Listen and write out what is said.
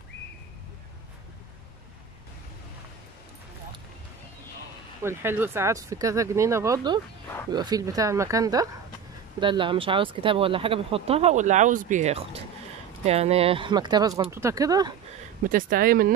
والحلو ساعات في كذا جنينة برضه بيبقى فيه البتاع المكان ده اللي مش عاوز كتاب ولا حاجة بيحطها، واللي عاوز بياخد. يعني مكتبة صغنطوطة كده بتستعير من.